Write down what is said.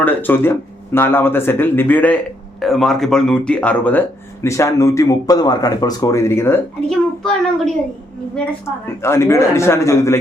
ചോദ്യം നാലാമത്തെ സെറ്റിൽ നിബിയുടെ മാർക്ക് ഇപ്പോൾ 160, നിഷാൻ 130 മാർക്കാണ് ഇപ്പോൾ സ്കോർ ചെയ്തിരിക്കുന്നത്. എനിക്ക് 30 എണ്ണം കൂടി മതി നിബിയുടെ സ്കോർ. നിബിയുടെ നിഷാന്റെ ചോദ്യത്തിലേക്ക്.